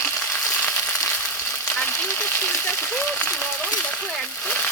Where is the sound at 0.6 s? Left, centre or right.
Centre.